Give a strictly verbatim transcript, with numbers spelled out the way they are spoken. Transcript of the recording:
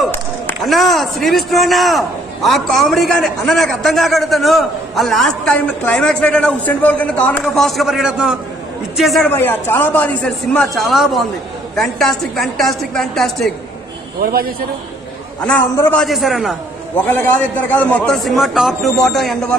అన్నా శ్రీ విష్ణు అన్న ఆ కామెడీ కానీ అన్న నాకు అర్థం కాకడుతాను. ఆ last time climax rate అన్న ఉసేన్ బోల్ట్ కన్నా దారుణంగా ఫాస్ట్ గా పరిగెడుతున్నాం ఇచ్చేసాడు భయ్య. చాలా బాగా తీశారు సినిమా, చాలా బాగుంది. Fantastic fantastic fantastic. ఎవరు బాగా చేశారు? అన్న అందరూ బాగా చేశారన్న, ఒకళ్ళు కాదు ఇద్దరు కాదు, మొత్తం cinema top to bottom end వరకు.